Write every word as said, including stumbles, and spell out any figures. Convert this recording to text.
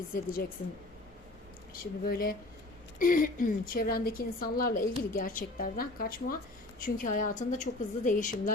Hissedeceksin. Şimdi böyle çevrendeki insanlarla ilgili gerçeklerden kaçma. Çünkü hayatında çok hızlı değişimler.